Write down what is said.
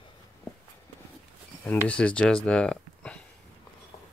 And this is just the